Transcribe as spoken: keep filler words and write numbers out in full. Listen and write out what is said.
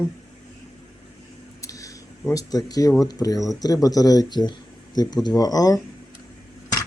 Ось такий от прилад. Три батарейки типу два А.